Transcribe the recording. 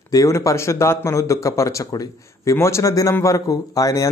దేవుని పరిశుద్ధాత్మను దుఃఖపరచకుడి. విమోచన దినం వరకు ఆయన.